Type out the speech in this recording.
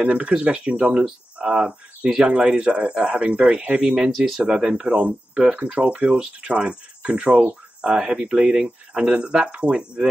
And then because of estrogen dominance, these young ladies are having very heavy menses, so they're then put on birth control pills to try and control heavy bleeding. And then at that point,